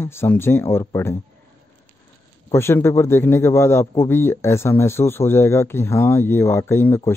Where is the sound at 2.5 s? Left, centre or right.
Centre.